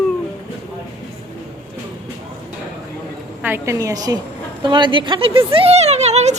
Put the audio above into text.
আরেকটা নিয়ে আসি, তোমার দিয়ে খাটাইতেছি আর আমি আরামে।